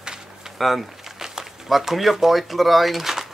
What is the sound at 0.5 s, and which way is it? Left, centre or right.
Speech, centre.